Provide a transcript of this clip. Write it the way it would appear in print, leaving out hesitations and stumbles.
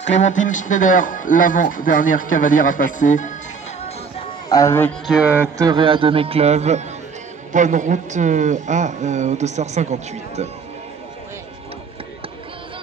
Clémentine Schneider, l'avant-dernière cavalière à passer avec Terea de Mécleuve. Bonne route au dossard 58.